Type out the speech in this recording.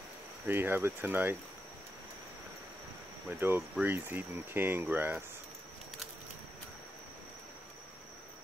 Here you have it tonight. My dog Breeze eating cane grass.